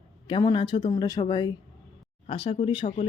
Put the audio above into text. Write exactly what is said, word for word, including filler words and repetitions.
কেমন আছো তোমরা সবাই? আশা করি সকলে।